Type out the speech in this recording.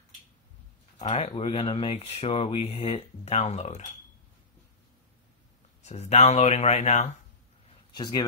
Alright, we're gonna make sure we hit download. So it's downloading right now. Just give